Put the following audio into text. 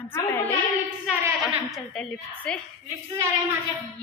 हमसे पहले ही लिफ्ट से जा रहे हैं, और हम चलते हैं लिफ्ट से। लिफ्ट से जा रहे हैं।